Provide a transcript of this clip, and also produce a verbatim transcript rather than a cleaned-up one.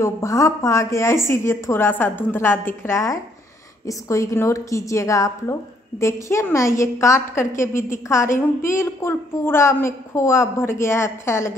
वो भाप आ गया, इसीलिए थोड़ा सा धुंधला दिख रहा है, इसको इग्नोर कीजिएगा आप लोग। देखिए मैं ये काट करके भी दिखा रही हूँ, बिल्कुल पूरा में खोआ भर गया है, फैल गया।